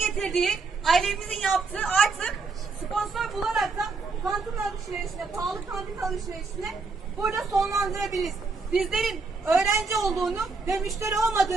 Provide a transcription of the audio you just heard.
Getirdiği, ailemizin yaptığı artık sponsor bularak da kantin alışverişine, pahalı kantin alışverişine burada sonlandırabiliriz. Bizlerin öğrenci olduğunu ve müşteri olmadığını.